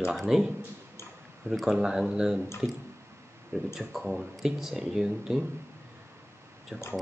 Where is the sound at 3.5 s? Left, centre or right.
Right.